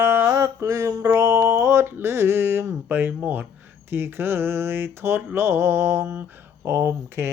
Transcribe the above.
กลืมรสลืมไปหมดที่เคยทดลองอ้อมแข